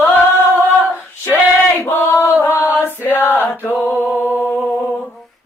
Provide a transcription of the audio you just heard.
Ще й Бога святого.